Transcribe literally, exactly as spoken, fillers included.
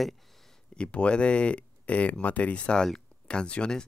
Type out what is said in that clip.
Y puede eh, masterizar canciones.